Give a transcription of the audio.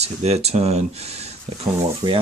Their turn, the Commonwealth.